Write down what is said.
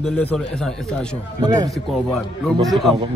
Dañ lay solo essence station. Nga topp si convoi bi, loolu mosul am.